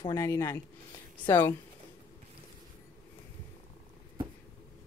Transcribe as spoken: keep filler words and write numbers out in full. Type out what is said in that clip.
four ninety-nine. So.